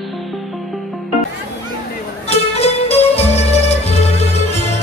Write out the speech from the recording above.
(no speech)